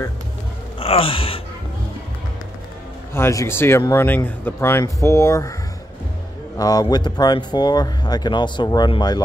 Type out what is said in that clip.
As you can see, I'm running the Prime 4. With the Prime 4, I can also run my